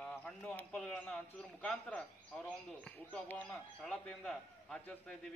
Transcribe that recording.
ಹಣ್ಣು ಹಂಪಲುಗಳನ್ನು ಹಂಚೋದ್ರ ಮುಖಾಂತರ ಅವರ ಒಂದು ಹುಟ್ಟುಹಬ್ಬವನ್ನು ಸರಳತೆಯಿಂದ ಆಚರಿಸ್ತಾ ಇದ್ದೀವಿ.